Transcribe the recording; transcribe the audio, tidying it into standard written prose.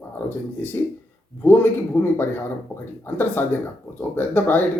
ఆలోచన చేసి భూమికి భూమి పరిహారం ఒకటి అంతటి సాధ్యం కాకపోవచ్చు. ఒక పెద్ద ప్రాజెక్ట్.